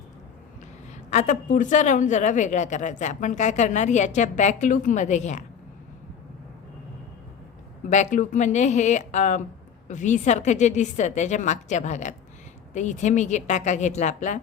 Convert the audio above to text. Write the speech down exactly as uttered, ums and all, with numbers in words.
आता पुढचा राऊंड जरा वेगळा करायचा आहे. आपण काय करणार, याच्या बॅकलूपमध्ये घ्या. बॅकलूप म्हणजे हे व्हीसारखं जे दिसतं त्याच्या मागच्या भागात. तर इथे मी टाका घेतला आपला.